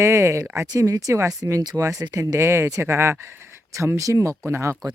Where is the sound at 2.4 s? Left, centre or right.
Right.